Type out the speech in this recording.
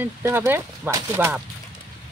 নিতে হবে। বাপরে বাপ।